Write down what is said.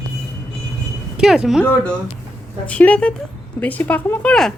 কি আছে মা? ছিঁড়াতে তো বেশি পাকামো করা।